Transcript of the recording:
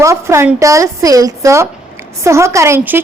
व फ्रंटल सेलचं सहकाऱ्यांची.